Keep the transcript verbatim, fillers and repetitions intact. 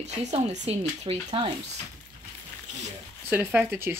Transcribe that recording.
She's only seen me three times. Yeah. So the fact that she's